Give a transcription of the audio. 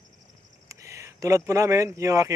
Tulad po namin, yung aking